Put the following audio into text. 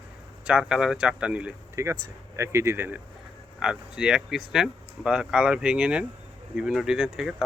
চার কালারের চারটা নিলে, ঠিক আছে, একই ডিজাইনের। আর যদি এক পিস নেন বা কালার ভেঙে নেন বিভিন্ন ডিজাইন থেকে।